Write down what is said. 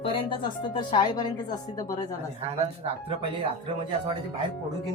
पर्यंतच असतं तर शाळेपर्यंतच असते तर बरं झालं असतं. हा ना, रात्र पहिले रात्र म्हणजे असं वाटायचं बाहेर पडू की.